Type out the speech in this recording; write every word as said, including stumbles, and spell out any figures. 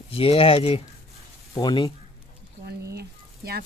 ये है जी pony. Pony है यहाँ।